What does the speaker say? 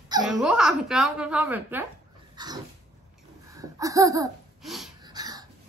ね、ご飯ちゃんと食べて。